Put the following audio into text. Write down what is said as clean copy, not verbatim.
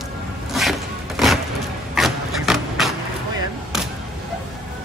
Mo yan.